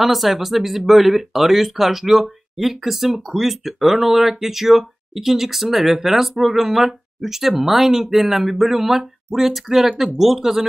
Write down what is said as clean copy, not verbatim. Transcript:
Ana sayfasında bizi böyle bir arayüz karşılıyor. İlk kısım Quiz to Earn olarak geçiyor. İkinci kısımda referans programı var. Üçte mining denilen bir bölüm var. Buraya tıklayarak da gold kazanıyorsunuz.